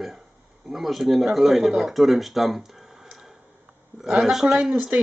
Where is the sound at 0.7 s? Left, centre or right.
Centre.